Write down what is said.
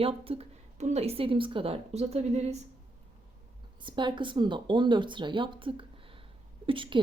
Yaptık. Bunu da istediğimiz kadar uzatabiliriz. Siper kısmında 14 sıra yaptık. 3 kere.